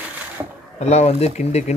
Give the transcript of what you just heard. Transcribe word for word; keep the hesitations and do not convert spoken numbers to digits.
நல்லா வந்து கிண்டு கிண்டு.